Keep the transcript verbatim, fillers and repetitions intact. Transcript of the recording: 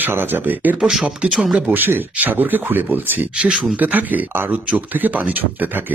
সারা যাবে। এরপর সবকিছু আমরা বসে সাগরকে খুলে বলছি। সে শুনতে থাকে আর ওর চোখ থেকে পানি ঝরতে থাকে।